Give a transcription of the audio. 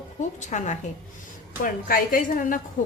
खूप छान आहे, पण काही काही जणांना खूप.